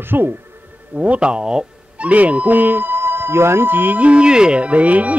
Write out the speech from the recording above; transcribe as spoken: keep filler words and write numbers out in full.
术、舞蹈、练功、原籍音乐为一。